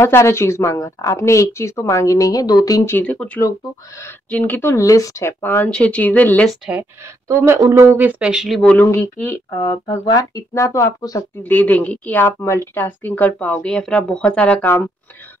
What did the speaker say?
सारा चीज़ मांगा था, आपने एक चीज़ तो मांगी नहीं है, 2-3 चीज़ें। कुछ लोग तो जिनकी तो लिस्ट है, 5-6 चीज़ें लिस्ट है, तो मैं उन लोगों के स्पेशली बोलूँगी कि भगवान इतना तो आपको शक्ति दे देंगे कि आप मल्टीटास्किंग कर पाओगे या फिर आप बहुत सारा काम